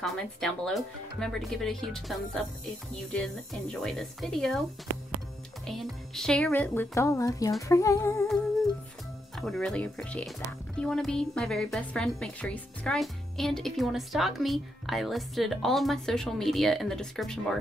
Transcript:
Comments down below. Remember to give it a huge thumbs up if you did enjoy this video and share it with all of your friends. I would really appreciate that. If you want to be my very best friend, make sure you subscribe. And if you want to stalk me, I listed all of my social media in the description bar.